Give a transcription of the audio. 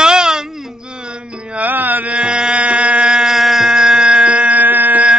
Yandım yare.